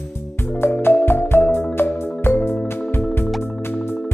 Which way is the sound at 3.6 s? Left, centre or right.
Left.